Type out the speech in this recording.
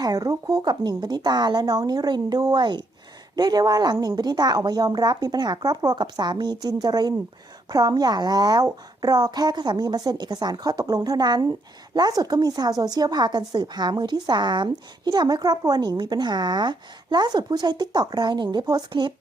ถ่ายรูปคู่กับหนิงปณิตาและน้องนิรินด้วย เรียกได้ว่าหลังหนิงปณิตาออกมายอมรับมีปัญหาครอบครัวกับสามีจินจริน พร้อมหย่าแล้ว รอแค่สามีมาเซ็นเอกสารข้อตกลงเท่านั้น ล่าสุดก็มีชาวโซเชียลพากันสืบหามือที่ 3 ที่ทำให้ครอบครัวหนิงมีปัญหา ล่าสุดผู้ใช้TikTok รายหนึ่งได้โพสต์คลิป